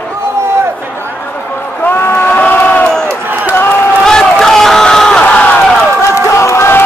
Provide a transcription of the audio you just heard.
Let's go! Let's go!